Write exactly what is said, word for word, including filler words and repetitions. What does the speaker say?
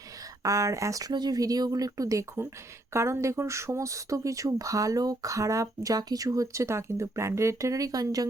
আর astrology ভিডিওগুলো একটু দেখুন, কারণ দেখুন সমস্ত কিছু ভালো খারাপ যা কিছু হচ্ছে তা কিন্তু প্ল্যানেটারি কনজাংশন।